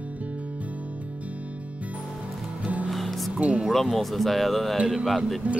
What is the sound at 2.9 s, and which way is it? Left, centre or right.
Music, centre.